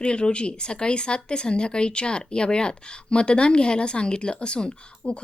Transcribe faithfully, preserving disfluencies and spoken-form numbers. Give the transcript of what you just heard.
April रोजी सकाळी सात ते संध्याकाळी चार या वेळात मतदान घ्यायला सांगितलं असून.